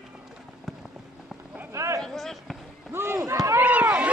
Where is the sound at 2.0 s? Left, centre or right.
Centre.